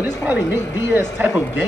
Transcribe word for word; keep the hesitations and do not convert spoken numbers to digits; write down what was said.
This probably Nick Diaz type of game.